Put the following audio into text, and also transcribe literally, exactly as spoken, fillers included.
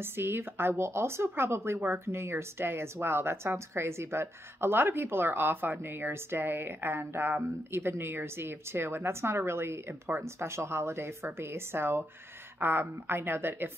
Eve. I will also probably work New Year's Day as well. That sounds crazy, but a lot of people are off on New Year's Day and um, even New Year's Eve too. And that's not a really important special holiday for me. So um, I know that if